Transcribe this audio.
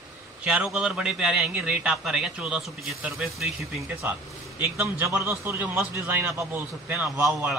चारों कलर बड़े प्यारे आएंगे। रेट आपका रहेगा 1475 रुपये फ्री शिपिंग के साथ। एकदम जबरदस्त और जो मस्त डिजाइन आप बोल सकते हैं ना, वाव वाला।